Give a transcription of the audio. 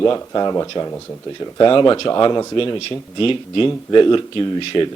Fenerbahçe armasını taşırım. Fenerbahçe arması benim için dil, din ve ırk gibi bir şeydir.